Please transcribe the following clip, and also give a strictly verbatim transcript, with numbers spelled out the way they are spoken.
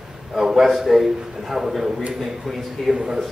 uh, West Eight, and how we're gonna rethink Queens Quay, and we're gonna